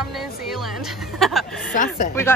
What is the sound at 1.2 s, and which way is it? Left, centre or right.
Speech, centre.